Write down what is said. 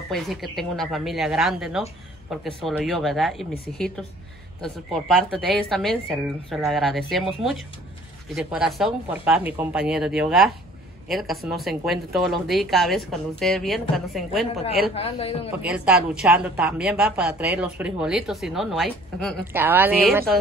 Puede decir que tengo una familia grande, ¿no? Porque solo yo, ¿verdad? Y mis hijitos. Entonces, por parte de ellos también se lo agradecemos mucho. Y de corazón, por parte de mi compañero de hogar. Él casi no se encuentra todos los días, cada vez cuando ustedes vienen, cuando se encuentra, porque él está luchando también, ¿va? Para traer los frijolitos, si no, no hay. Cabal, sí, entonces.